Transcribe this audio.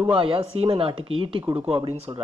வருவாயா சீன நாட்டுக்கு ஈட்டி கொடுக்கும் அப்படின்னு சொல்றாங்க.